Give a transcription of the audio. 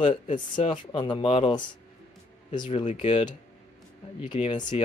Itself on the models is really good. You can even see